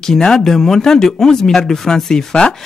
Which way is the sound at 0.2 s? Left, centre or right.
Centre.